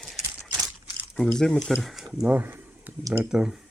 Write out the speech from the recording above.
Дозиметр на бета.